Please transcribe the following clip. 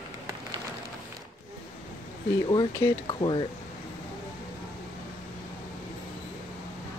The Orchid Court.